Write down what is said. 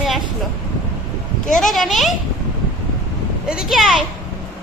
আসলো। কে রে জনি, এদিকে আয়।